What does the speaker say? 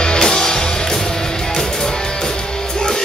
(no speech)